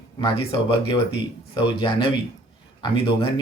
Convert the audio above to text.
माझी सौभाग्यवती सौ जान्हवी, आम्ही दोघांनी.